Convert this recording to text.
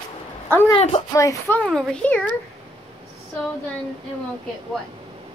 I'm gonna put my phone over here so then it won't get wet.